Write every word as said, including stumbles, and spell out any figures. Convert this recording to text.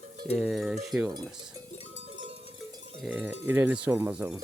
E, şey olmaz. E, ilerisi olmaz onun.